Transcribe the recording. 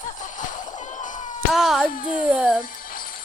Aa, öldüm.